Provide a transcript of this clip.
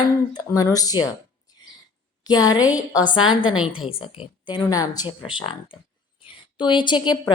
મનુષ્ય ક્યારેય અશાંત નહીં થઈ શકે, તેનું નામ છે પ્રશાંત. તો એ છે કે.